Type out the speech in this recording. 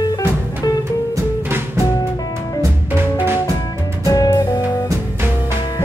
(no speech)